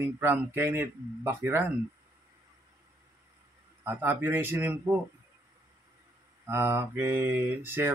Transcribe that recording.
From Kenneth Bakiran. At happy racing din po kay Sir.